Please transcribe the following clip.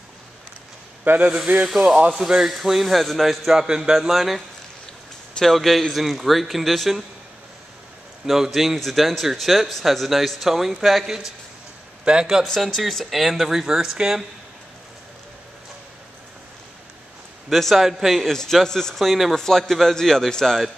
Bed of the vehicle also very clean, has a nice drop-in bed liner. Tailgate is in great condition. No dings, dents, or chips. Has a nice towing package, backup sensors, and the reverse cam. This side paint is just as clean and reflective as the other side.